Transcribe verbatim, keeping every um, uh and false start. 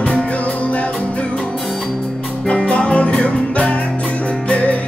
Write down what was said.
Union Avenue. I followed him back to the gate.